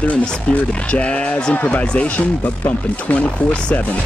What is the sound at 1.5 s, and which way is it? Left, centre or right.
Speech, left.